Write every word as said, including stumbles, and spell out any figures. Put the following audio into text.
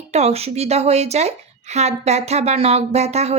একটা অসুবিধা হয়ে যায়, হাত ব্যথা বা নখ ব্যথা।